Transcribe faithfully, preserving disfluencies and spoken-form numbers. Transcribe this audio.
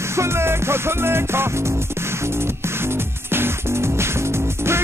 Selector, selector.